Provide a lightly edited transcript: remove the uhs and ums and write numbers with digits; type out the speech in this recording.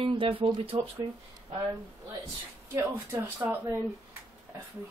Div will be top screen, and let's get off to a start then. If we